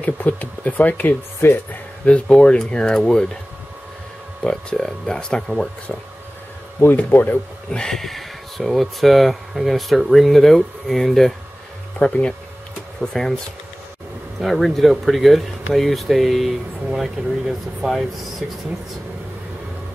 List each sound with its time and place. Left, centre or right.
0.0 s speech: left
1.4 s speech: left
2.0 s speech: left
4.7 s speech: centre
7.0 s speech: left
7.7 s speech: centre
12.0 s speech: left
13.0 s speech: centre
14.4 s speech: centre